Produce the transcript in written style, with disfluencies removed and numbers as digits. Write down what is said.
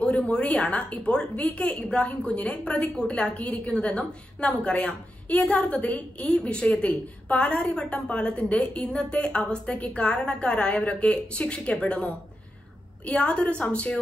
ഒരു മൊഴിയാണ് ഇപ്പോൾ VK Ibrahim കുഞ്ഞിനെ പ്രതിക്കൂട്ടിലാക്കിയിരിക്കുന്നതെന്നും നമുക്കറിയാം. യഥാർത്ഥത്തിൽ ഈ വിഷയത്തിൽ പാലാരിവട്ടം പാലത്തിന്റെ ഇന്നത്തെ അവസ്ഥയ്ക്ക് കാരണക്കാരായവരൊക്കെ ശിക്ഷിക്കപ്പെടുമോ? യാതൊരു സംശയവും.